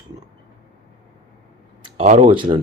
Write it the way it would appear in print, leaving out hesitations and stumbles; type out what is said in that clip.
ఆరో వచనం.